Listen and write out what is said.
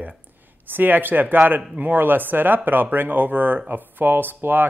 See, actually I've got it more or less set up, but I'll bring over a false block.